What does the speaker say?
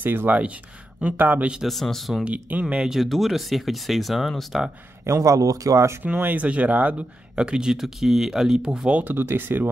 Lite, um tablet da Samsung em média dura cerca de 6 anos, tá? É um valor que eu acho que não é exagerado. Eu acredito que ali por volta do terceiro